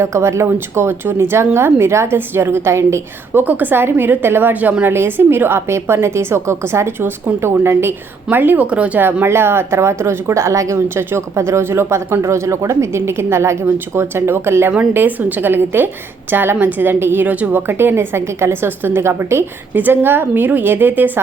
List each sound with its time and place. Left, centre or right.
0.0 s a woman's voice: right
3.4 s a woman's voice: right
8.6 s speech: centre
9.2 s a woman's voice: right
10.8 s a woman's voice: right
14.7 s a woman's voice: right